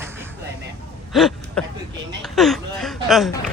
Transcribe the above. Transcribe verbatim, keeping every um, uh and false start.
เปื่อยไหม ไปปืนเก่งไหมเลย